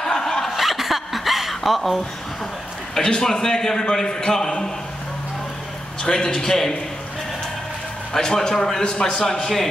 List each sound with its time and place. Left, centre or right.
0.0 s snicker: centre
0.6 s zipper: centre
3.0 s a man's voice: left
6.0 s a man's voice: centre
8.1 s a man's voice: centre
8.8 s a man's voice: left
9.2 s a man's voice: centre